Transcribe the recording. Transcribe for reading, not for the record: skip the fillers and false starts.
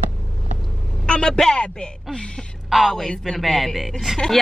I'm a bad bitch. Always been a bad bitch.